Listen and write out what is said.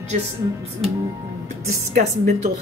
Just discuss mental